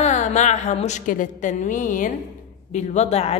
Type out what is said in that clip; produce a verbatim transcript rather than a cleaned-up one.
معها مشكلة تنوين بالوضع.